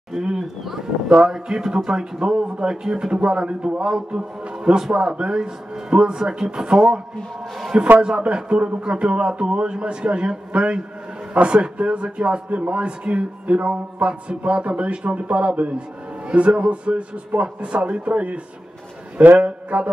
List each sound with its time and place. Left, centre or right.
0.1 s a sound: centre
1.2 s a man's voice: centre
8.0 s a man's voice: right